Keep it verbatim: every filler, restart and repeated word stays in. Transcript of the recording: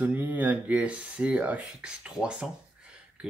Sony, un D S C H X trois cents que